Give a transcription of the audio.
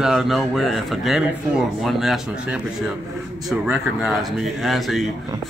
Out of nowhere, and for Danny Ford won national championship to recognize me as a